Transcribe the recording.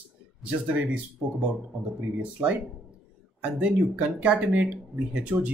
just the way we spoke about on the previous slide. And then you concatenate the HOGR